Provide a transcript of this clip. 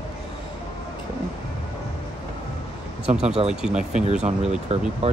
Okay. And sometimes I like to use my fingers on really curvy parts.